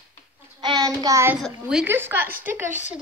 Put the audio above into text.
And guys, we just got stickers today.